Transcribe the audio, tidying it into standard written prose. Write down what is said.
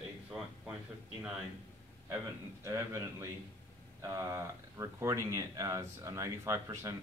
8.59, evidently recording it as a 95%